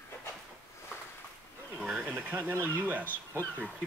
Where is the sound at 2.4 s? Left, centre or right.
Right.